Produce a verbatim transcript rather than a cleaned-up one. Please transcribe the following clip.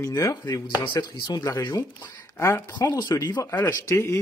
Mineurs ou des ancêtres qui sont de la région, à prendre ce livre, à l'acheter et